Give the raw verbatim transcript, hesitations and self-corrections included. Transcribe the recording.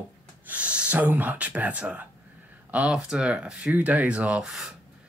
So much better. After a few days off,